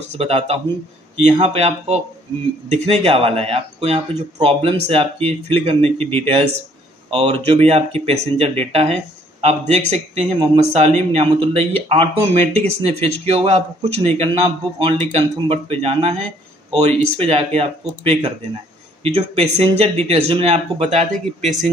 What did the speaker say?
बताता हूँ कि यहाँ पे आपको दिखने क्या वाला है। आपको यहाँ पे जो प्रॉब्लम्स है आपकी फिल करने की डिटेल्स और जो भी आपकी पैसेंजर डेटा है आप देख सकते हैं। मोहम्मद सालिम नियामतुल्लाह, ये ऑटोमेटिक इसने फेच किया हुआ है। आपको कुछ नहीं करना, book only confirm birth पे जाना है और इस पे जाके आपको पे कर देना है। ये जो पैसेंजर डिटेल्स जो मैंने आपको बताया था कि पैसेंजर।